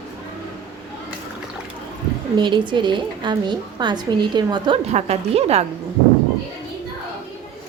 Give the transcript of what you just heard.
নেড়ে চেড়ে আমি 5 মিনিটের মতো ঢাকা দিয়ে রাখবো।